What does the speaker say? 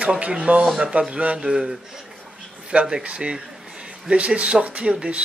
Tranquillement, on n'a pas besoin de faire d'excès. Laissez sortir des